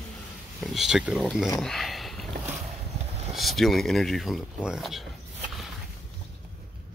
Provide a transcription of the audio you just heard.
I just take that off now. Stealing energy from the plant.